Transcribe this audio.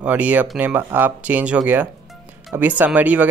और ये अपने आप चेंज हो गया। अब ये समरी वगैरह।